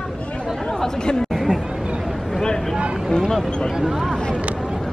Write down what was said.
Kroner.